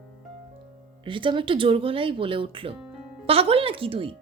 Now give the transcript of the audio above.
রিতম একটু জোর গলায় বলে উঠল, পাগল নাকি তুই?